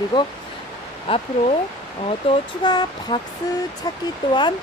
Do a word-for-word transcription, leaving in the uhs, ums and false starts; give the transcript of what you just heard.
그리고 앞으로 어, 또 추가 박스 찾기 또한.